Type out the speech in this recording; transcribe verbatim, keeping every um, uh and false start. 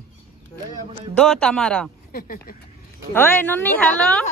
दो हमारा। ओए नुन्नी हेलो।